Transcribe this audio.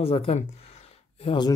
Zaten az önce.